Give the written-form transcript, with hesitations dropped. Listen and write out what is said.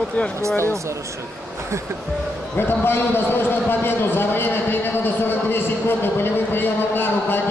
Вот я же говорил. В этом бою досрочную победу за время 3 минуты 42 секунды болевым приемом на руку.